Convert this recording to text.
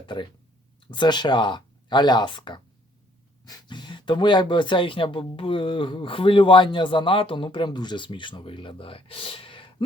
США, Аляска. Тому якби оця їхня хвилювання за НАТО, ну прям дуже смішно виглядає.